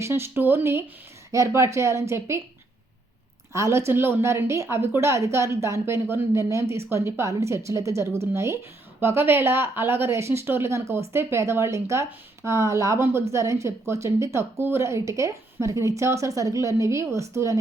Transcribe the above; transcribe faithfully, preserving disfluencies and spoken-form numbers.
Ration స్టోర్ని ఏర్పాటు చేయాలని చెప్పి ఆలోచనలో ఉన్నారండి. అవి కూడా అధికారులు దానిపైన కూడా నిర్ణయం తీసుకోని చెప్పి ఆల్రెడీ చర్చలు అయితే జరుగుతున్నాయి. ఒకవేళ అలాగ రేషన్ స్టోర్లు కనుక వస్తే పేదవాళ్ళు ఇంకా లాభం పొందుతారని చెప్పుకోవచ్చండి. తక్కువ రేటుకే మనకి నిత్యావసర సరుకులు అనేవి, వస్తువులు అనేవి.